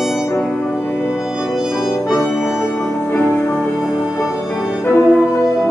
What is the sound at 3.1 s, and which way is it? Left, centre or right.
Music, left.